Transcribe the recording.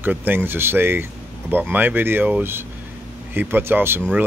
Good things to say about my videos. He puts out some really